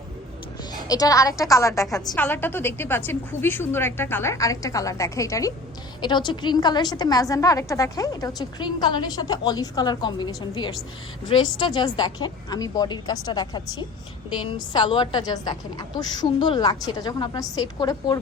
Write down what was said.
এটার আরেকটা কালার দেখাচ্ছি। কালারটা তো দেখতে পাচ্ছেন, খুবই সুন্দর একটা কালার। আরেকটা কালার দেখাই এটারই। এটা হচ্ছে ক্রিম কালারের সাথে ম্যাজেন্ডা। আরেকটা দেখাই, এটা হচ্ছে ক্রিম কালারের সাথে olive colour combination. Viewers, ড্রেসটা জাস্ট দেখেন, আমি বডির কাজটা দেখাচ্ছি, দেন সালোয়ারটা জাস্ট দেখেন, এত সুন্দর লাগছে। এটা যখন আপনার সেট করে পরবেন।